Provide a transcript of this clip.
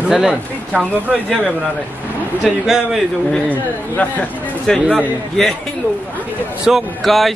चले। So guys.